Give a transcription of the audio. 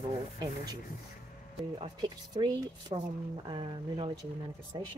Energies. So I've picked three from Moonology Manifestation.